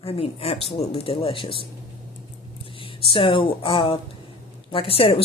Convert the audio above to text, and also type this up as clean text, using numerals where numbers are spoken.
I mean, absolutely delicious. So, like I said, it was